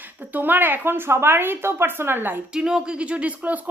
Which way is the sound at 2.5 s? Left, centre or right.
Centre.